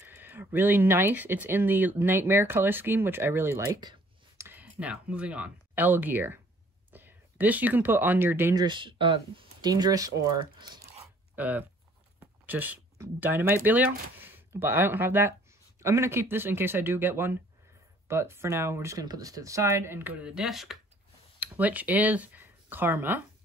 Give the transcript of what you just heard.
Really nice. It's in the Nightmare color scheme, which I really like. Now, moving on. L-Gear. This you can put on your dangerous or just Dynamite Belial, but I don't have that. I'm going to keep this in case I do get one, but for now, we're just going to put this to the side and go to the disc, which is Karma.